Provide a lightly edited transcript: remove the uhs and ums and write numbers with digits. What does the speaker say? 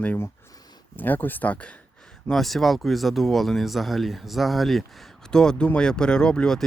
Йому. Якось так. Ну а сівалкою задоволений взагалі. Взагалі, хто думає перероблювати.